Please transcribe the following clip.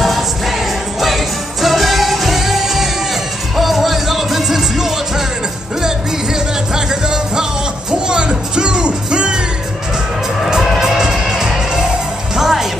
Can't wait to be king. All right, elephants, it's your turn. Let me hear that pachyderm power. 1, 2, 3. Hi.